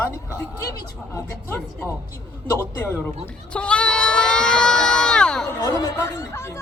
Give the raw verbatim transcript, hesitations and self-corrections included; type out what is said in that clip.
하니까. 느낌이 좋아. 아, 느낌. 어. 근데 어때요, 여러분? 좋아! 여름에 딱인 느낌.